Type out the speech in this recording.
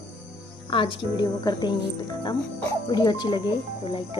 आज की वीडियो को करते हैं यहीं पे ख़त्म। वीडियो अच्छी लगे तो लाइक।